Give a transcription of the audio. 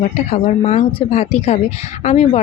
খাবারটা খাবো। আর মা হচ্ছে ভাতই খাবে, আমি।